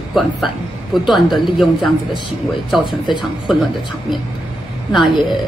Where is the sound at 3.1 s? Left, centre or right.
Centre.